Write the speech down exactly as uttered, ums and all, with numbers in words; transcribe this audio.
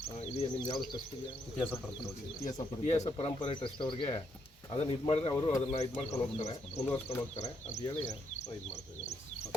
ಇದು ನಿಮ್ದು ಯಾವುದು ಟ್ರಸ್ಟ್ ಇದೆಯಾ? ಇತಿಹಾಸ ಪರಂಪರೆ. ಇತಿಹಾಸ ಇತಿಹಾಸ ಪರಂಪರೆ ಟ್ರಸ್ಟ್ ಅವ್ರಿಗೆ ಅದನ್ನು ಇದು ಮಾಡಿದ್ರೆ ಅವರು ಅದನ್ನು ಇದು ಮಾಡ್ಕೊಂಡು ಹೋಗ್ತಾರೆ, ಮುಂದುವರ್ಸ್ಕೊಂಡು ಹೋಗ್ತಾರೆ ಅಂತ ಹೇಳಿ ಇದು ಮಾಡ್ತಾ ಇದ್ದೀನಿ.